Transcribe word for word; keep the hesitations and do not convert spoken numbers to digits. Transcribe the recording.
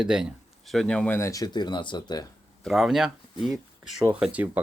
День. Сьогодні у мене чотирнадцяте травня, і що хотів.